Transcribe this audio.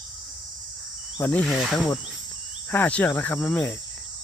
วันนี้แห่ทั้งหมด 5 เชือกนะครับแม่ๆ